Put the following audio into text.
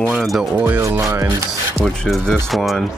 One of the oil lines, which is this one.